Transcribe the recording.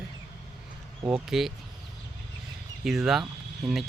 Okay, இதுதான் இன்னைக்கு.